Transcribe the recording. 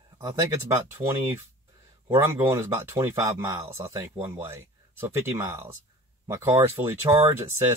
I think it's about 20, where I'm going is about 25 miles, I think, one way. So 50 miles. My car is fully charged. It says